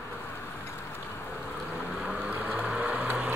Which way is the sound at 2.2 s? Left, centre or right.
Centre.